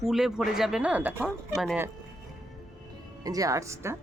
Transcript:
ফুলে ভরে যাবে না, দেখো মানে যে আর্চটা।